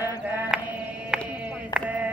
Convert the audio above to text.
Ganesh.